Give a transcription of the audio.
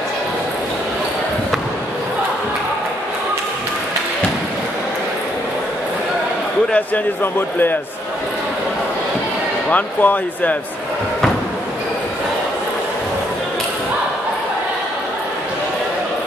Good exchanges from both players. 1-4 he serves.